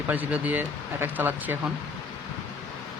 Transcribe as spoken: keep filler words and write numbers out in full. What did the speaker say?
যেগুলো দিয়ে অ্যাটাক চালাচ্ছি এখন।